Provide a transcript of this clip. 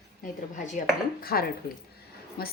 नाहीतर भाजी आपली खारट होईल. मस्त.